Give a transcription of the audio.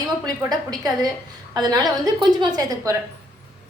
அதிகமாக புளி போட்டால் பிடிக்காது, அதனால் வந்து கொஞ்சமாக சேர்த்துக்க போகிறேன்.